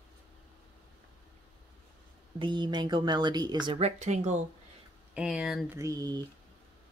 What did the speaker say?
The Mango Melody is a rectangle, and the